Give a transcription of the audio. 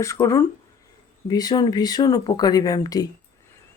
করুন, ভীষণ ভীষণ উপকারী ব্যায়ামটি।